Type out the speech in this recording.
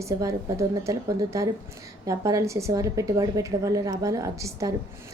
చేసేవారు పదోన్నతులు పొందుతారు. వ్యాపారాలు చేసేవారు పెట్టుబడి పెట్టడం వల్ల లాభాలు ఆర్జిస్తారు.